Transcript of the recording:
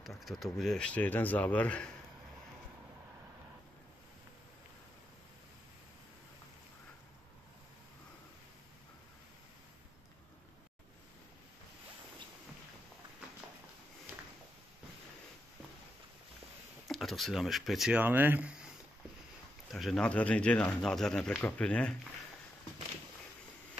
Tak toto bude ešte jeden záber. A to si dáme špeciálne. Takže nádherný deň a nádherné prekvapenie.